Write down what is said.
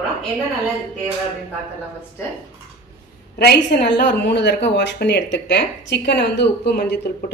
என்ன நல்லா இதுக்கு தேவை அப்படின்னு பார்த்தலாம். ஃபஸ்ட்டு ரைஸை நல்லா ஒரு 3 தடவை வாஷ் பண்ணி எடுத்துக்கிட்டேன். சிக்கனை வந்து உப்பு மஞ்சள் தூள் போட்டு